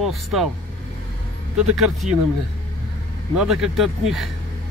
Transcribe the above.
Встал. Вот эта картина, блядь. Надо как-то от них.